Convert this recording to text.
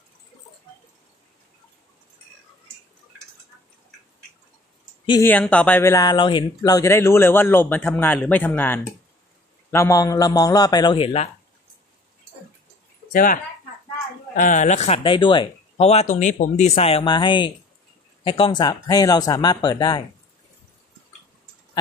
พี่เฮียงต่อไปเวลาเราเห็นเราจะได้รู้เลยว่าลมมันทำงานหรือไม่ทำงาน เรามองลอดไปเราเห็นละ ใช่ป่ะ แล้วขัดได้ด้วย เพราะว่าตรงนี้ผมดีไซน์ออกมาให้กล้องให้เราสามารถเปิดได้